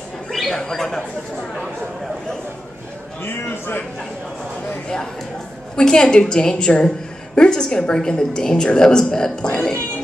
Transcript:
Yeah, how about now? Music. Yeah. We can't do Danger. We were just going to break into Danger. That was bad planning.